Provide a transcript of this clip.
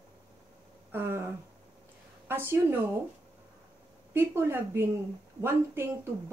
As you know, people have been wanting to